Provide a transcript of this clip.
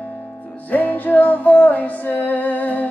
Those angel voices.